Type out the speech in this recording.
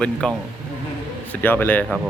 บิ้ลกล้อง สุดยอดไปเลยครับผม